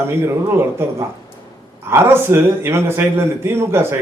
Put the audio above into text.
ஒருத்தர் தான். அரசு இவங்க சைடில், இந்த திமுக.